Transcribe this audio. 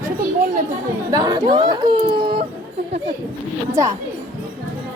সে তো বললে তো তুমি। টুকু। যা।